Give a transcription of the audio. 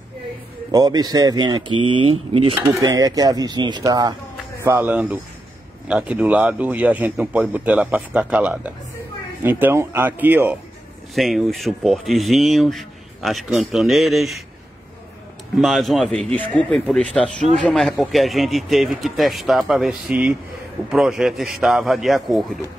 Observem aqui, me desculpem, é que a vizinha está falando aqui do lado e a gente não pode botar ela para ficar calada. Então aqui, ó, sem os suportezinhos, as cantoneiras. Mais uma vez, desculpem por estar suja, mas é porque a gente teve que testar para ver se o projeto estava de acordo.